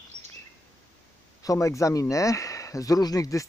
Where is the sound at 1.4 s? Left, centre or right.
Left.